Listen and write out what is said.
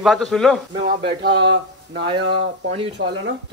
बात तो सुन लो, मैं वहाँ बैठा, नहाया, पानी उछाला ना, तो।